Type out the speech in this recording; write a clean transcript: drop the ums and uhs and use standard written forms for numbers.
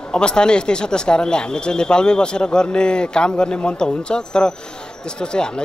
अवस्था नै यस्तै छ, त्यस कारणले हामीले चाहिँ नेपालमै बसेर गर्ने काम गर्ने मन त हुन्छ, तर त्यस्तो चाहिँ हामीलाई।